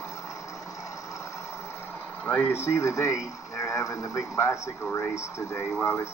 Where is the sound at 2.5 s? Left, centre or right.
Left.